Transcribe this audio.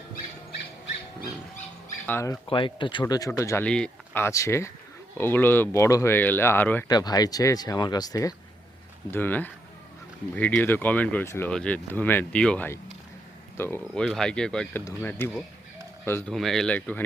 আর কয়েকটা ছোট ছোট জালি আছে, ওগুলো বড় হয়ে গেলে আরও একটা ভাই চেয়েছে আমার কাছ থেকে ধুমে, ভিডিওতে কমেন্ট করেছিল যে ধুমে দিও ভাই, তো ওই ভাইকে কয়েকটা ধুমে দিব। বাস ধুমে গেলে একটুখানি।